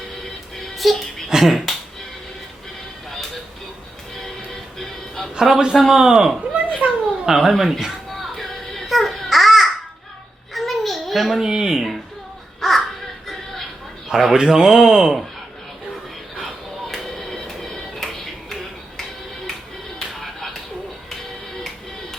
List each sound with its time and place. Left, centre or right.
0.5 s music: centre
1.3 s speech: centre
4.8 s music: centre
5.3 s a man's voice: centre
6.5 s a sound: right
7.3 s music: centre
10.5 s child singing: centre
11.4 s speech: centre
12.5 s a sound: centre
14.1 s speech: centre
16.4 s music: centre